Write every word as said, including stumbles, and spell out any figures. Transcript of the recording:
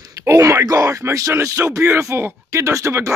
Oh my gosh, my son is so beautiful! Get those stupid glasses.